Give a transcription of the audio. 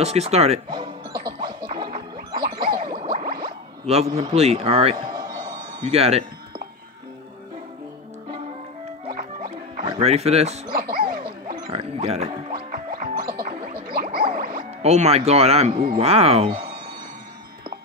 Let's get started. Level complete. Alright. You got it. Alright, ready for this? Alright, you got it. Oh my god, I'm... Wow.